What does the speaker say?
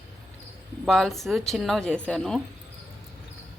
Balls చిన్నవి చేశాను.